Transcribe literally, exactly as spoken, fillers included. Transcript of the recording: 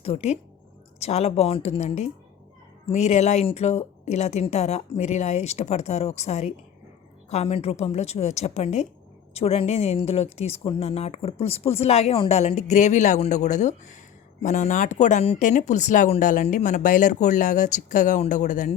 తోటి చాలా బాగుంటుందండి. మీరు ఎలా ఇంట్లో ఇలా తింటారా, మీరు ఇలా ఇష్టపడతారో ఒకసారి కామెంట్ రూపంలో చూ చెప్పండి. చూడండి, నేను ఇందులోకి తీసుకుంటున్నాను నాటుకోడి. పులుసు పులుసులాగే ఉండాలండి, గ్రేవీ లాగా ఉండకూడదు. మన నాటుకోడి అంటేనే పులుసులాగా ఉండాలండి, మన బైలర్ కోడిలాగా చిక్కగా ఉండకూడదండి.